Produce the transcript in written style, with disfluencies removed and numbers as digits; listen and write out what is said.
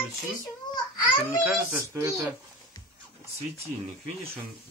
Включи. Это мне кажется, что это светильник. Видишь, он